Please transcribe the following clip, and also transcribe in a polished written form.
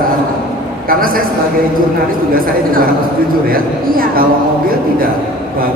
Karena saya sebagai jurnalis juga, saya juga harus jujur ya. Iya. Kalau mobil tidak.